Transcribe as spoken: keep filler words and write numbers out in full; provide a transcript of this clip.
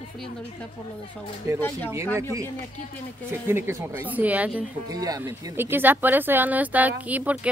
Sufriendo ahorita por lo de su abuelita. Pero si viene aquí, viene aquí tiene que, se tiene que sonreír. Sí, porque ella me entiende. Y quizás por eso ya no está aquí, porque